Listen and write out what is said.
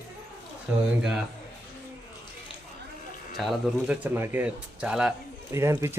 So ఇంకా చాలా దూరం నుంచి వచ్చారు, నాకే చాలా ఇది అనిపించింది.